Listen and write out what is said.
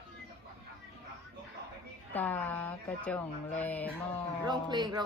ตากระจ่องแลมอง ร้องเพลงร้อง